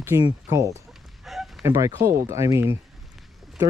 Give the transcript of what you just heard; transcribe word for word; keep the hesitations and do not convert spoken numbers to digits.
Fucking cold. And by cold, I mean